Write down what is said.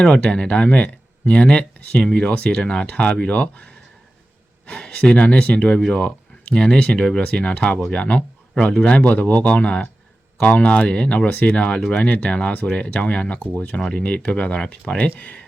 တော့တန်တယ်ဒါပေမဲ့ညံနဲ့ရှင်ပြီးတော့စေတနာထားပြီးတော့စေတနာနဲ့ရှင်တွဲပြီးတော့ညံနဲ့ရှင်တွဲပြီးတော့စေတနာထားပါဗျာနော်အဲ့တော့လူတိုင်းပေါ်သဘောကောင်းတာကောင်းလားတယ်နောက်ပြီးတော့စေတနာကလူတိုင်းနဲ့တန်လားဆိုတဲ့အကြောင်းအရာနှစ်ခုကိုကျွန်တော်ဒီနေ့ပြောပြသွားတာဖြစ်ပါတယ်။